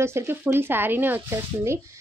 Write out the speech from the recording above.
వచ్చేసరికి ఫుల్ శారీనే వచ్చేస్తుంది.